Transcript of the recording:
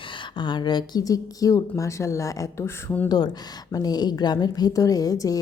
আর কি যে কিউট মাশাআল্লাহ, এত সুন্দর। মানে এই গ্রামের ভেতরে যে।